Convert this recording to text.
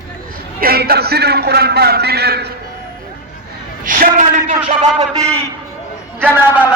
এই তাফসীরুল কোরআন মাহফিলের সম্মানিত সভাপতি জনাব।